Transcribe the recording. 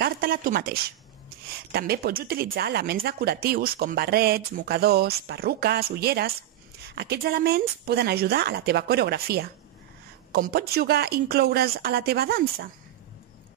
Arreglar-te-la tu mateix. També pots utilitzar elements decoratius com barrets, mocadors, perruques, ulleres. Aquests elements poden ajudar a la teva coreografia. Com pots jugar i incloure'ls a la teva dansa?